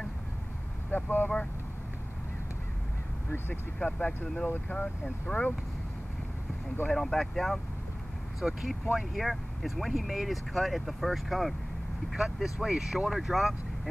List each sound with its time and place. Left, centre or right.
0.8 s speech: left
3.8 s speech: left
6.9 s speech: centre